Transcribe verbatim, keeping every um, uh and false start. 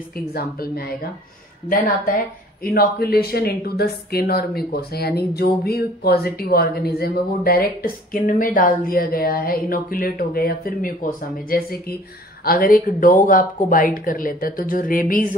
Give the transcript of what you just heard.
इसके एग्जाम्पल में आएगा। Then आता है inoculation into the skin और म्यूकोसा, यानी जो भी पॉजिटिव ऑर्गेनिज्म है वो डायरेक्ट स्किन में डाल दिया गया है, इनोकुलेट हो गया, या फिर म्यूकोसा में। जैसे कि अगर एक डॉग आपको बाइट कर लेता है तो जो रेबीज।